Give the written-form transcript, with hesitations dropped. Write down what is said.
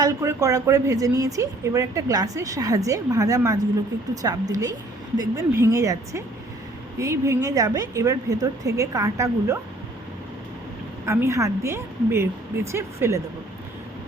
লাল করে কড়া করে ভেজে নিয়েছি। এবার একটা গ্লাসের সাহায্যে ভাজা মাছগুলোকে একটু চাপ দিলেই দেখবেন ভেঙে যাচ্ছে। এই ভেঙে যাবে। এবার ভেতর থেকে কাঁটাগুলো আমি হাত দিয়ে বেছে ফেলে দেবো।